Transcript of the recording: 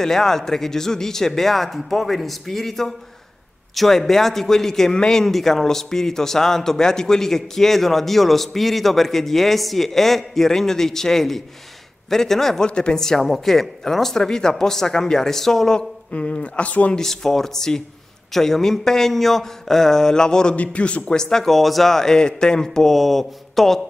Le altre che Gesù dice: beati i poveri in spirito, cioè beati quelli che mendicano lo Spirito Santo, beati quelli che chiedono a Dio lo Spirito, perché di essi è il regno dei cieli. Vedete, noi a volte pensiamo che la nostra vita possa cambiare solo a suon di sforzi, cioè io mi impegno, lavoro di più su questa cosa e tempo tot.